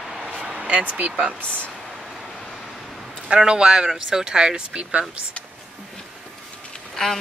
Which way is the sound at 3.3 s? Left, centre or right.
Centre.